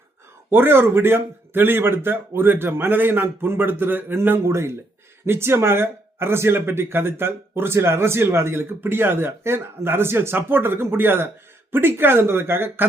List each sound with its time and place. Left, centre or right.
0.5 s speech: right